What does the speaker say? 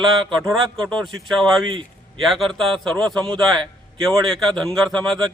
कठोरात कठोर शिक्षा व्हावी याकरता सर्व समुदाय केवळ एका धनगर समाजात.